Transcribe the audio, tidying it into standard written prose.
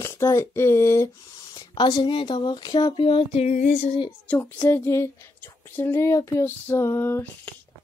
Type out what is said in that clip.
Ayşe tabak yapıyor. Çok güzel, çok güzel yapıyorsun.